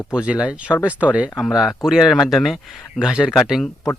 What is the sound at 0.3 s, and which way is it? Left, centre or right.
Speech, centre.